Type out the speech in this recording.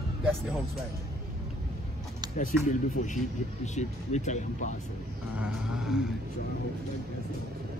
That's the house right there. That she built before she retired and passed away. So her house right there. That's the house.